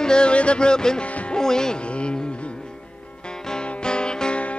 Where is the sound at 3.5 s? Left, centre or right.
Left.